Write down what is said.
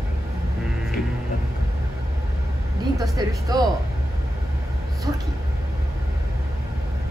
凛としてる人、ソキ。